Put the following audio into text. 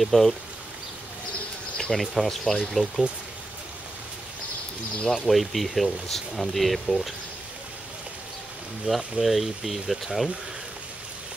About 20 past 5 local. That way be hills and the airport. That way be the town.